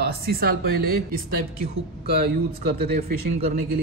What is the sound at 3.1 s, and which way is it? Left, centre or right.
Speech, right.